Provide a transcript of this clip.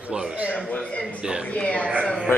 Closed. And Yeah. Yeah, so.